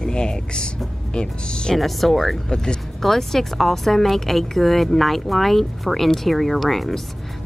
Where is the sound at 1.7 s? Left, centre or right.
Centre.